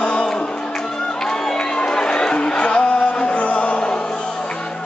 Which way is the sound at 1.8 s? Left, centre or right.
Left.